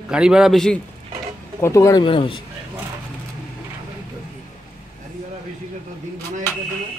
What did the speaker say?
গাড়ি ভাড়া বেশি, কত গাড়ি ভাড়া বেশি? গাড়ি ভাড়া বেশি তো দিন বানায়।